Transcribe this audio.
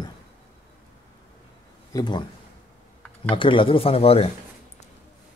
Λοιπόν, μακρύ λατύρο θα είναι βαρύ.